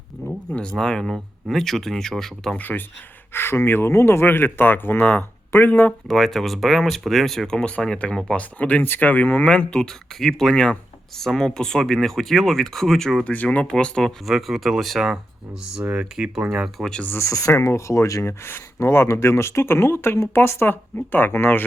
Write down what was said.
Ну, не знаю, ну, не чути нічого, щоб там щось шуміло. Ну, на вигляд, так, вона пильна. Давайте розберемось, подивимося, в якому стані термопаста. Один цікавий момент: тут кріплення само по собі не хотіло відкручуватись, і воно просто викрутилося з кріплення, коротше, з системи охолодження. Ну ладно, дивна штука. Ну, термопаста, ну так, вона вже.